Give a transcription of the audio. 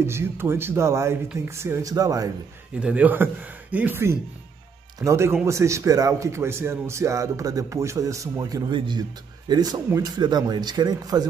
Dito antes da live, tem que ser antes da live, entendeu? Enfim, não tem como você esperar o que que vai ser anunciado para depois fazer summon aqui no Vegito. Eles são muito filha da mãe, eles querem fazer.